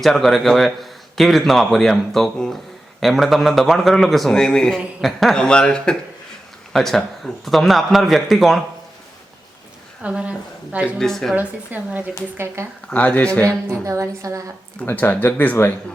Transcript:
વિચાર કરે કે હવે કેવી રીતના વાપરીએ એમ, તો એમણે તમને દબાણ કરેલું કે શું? નહીં, અમારે. અચ્છા, તો તમને આપનાર વ્યક્તિ કોણ? અમારા બાજુમાં જગદીશ કાકા. પડોશી છે અમારા જગદીશ કાકા. આ જે છે. એમણે અમને દવાની સલાહ આપી. અચ્છા, જગદીશભાઈ.